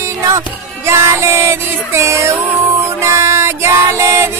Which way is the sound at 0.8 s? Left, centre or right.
Right.